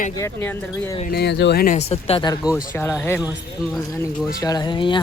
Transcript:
ગેટની અંદર વહી આવીને અહીંયા જો હે ને સત્તાધાર ગૌશાળા હે, મસ્ત મજાની ગૌશાળા હે અહીંયા.